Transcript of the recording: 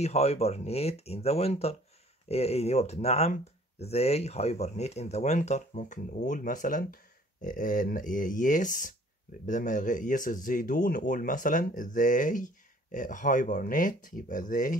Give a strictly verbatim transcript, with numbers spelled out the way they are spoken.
Hibernate in the winter؟ إيه إيه نعم، they hibernate in the winter. ممكن نقول مثلا yes، بدل ما yes they do نقول مثلا they hibernate، يبقى they.